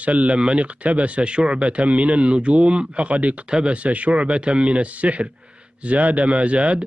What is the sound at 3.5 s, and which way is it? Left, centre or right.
Speech, right.